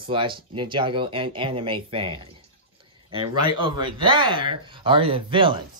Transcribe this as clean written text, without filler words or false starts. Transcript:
Slash Ninjago and anime fan. And right over there are the villains.